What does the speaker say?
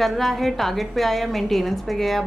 कर रहा है, टारगेट पे आया, मेंटेनेंस पे गया।